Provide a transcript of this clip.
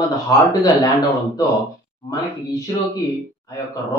హార్డ్గా ల్యాండ్ అవడంతో మనకి ఇస్రోకి ఆ యొక్క